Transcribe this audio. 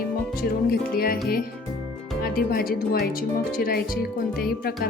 मग चिरून घेतली आहे. आधी भाजी धुवायची मग चिरायची. कोणत्याही प्रकार.